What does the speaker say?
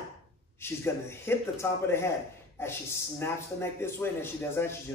She's gonna hit the top of the head as she snaps the neck this way, and as she does that, she's